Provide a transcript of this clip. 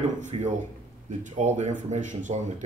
Don't feel that all the information's on the